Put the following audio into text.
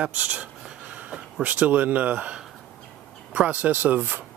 We're still in process of